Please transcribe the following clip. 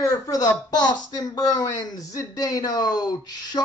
For the Boston Bruins, Zdeno.